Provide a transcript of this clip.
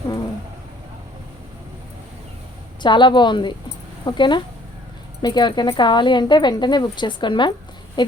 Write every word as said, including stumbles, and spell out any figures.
చాలా బాగుంది. ఓకేనా? మీకు ఎవరికైనా కావాలి అంటే వెంటనే బుక్ చేసుకోండి మ్యామ్. ఇది.